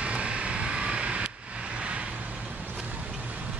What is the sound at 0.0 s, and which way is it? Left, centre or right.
Vehicle, right.